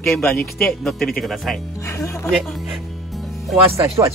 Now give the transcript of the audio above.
現場に来て乗ってみてください。ね。壊した人は。